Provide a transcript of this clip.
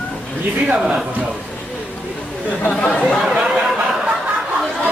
Не бей говна, пожалуйста.